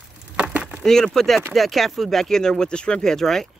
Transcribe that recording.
And you're going to put that cat food back in there with the shrimp heads, right?